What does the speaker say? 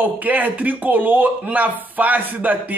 Qualquer tricolor na face da terra.